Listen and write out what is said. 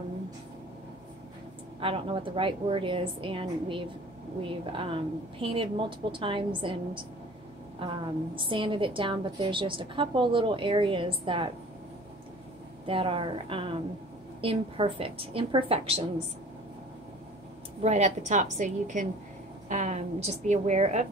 I don't know what the right word is, and we've painted multiple times and sanded it down, but there's just a couple little areas that are imperfections right at the top, so you can just be aware of.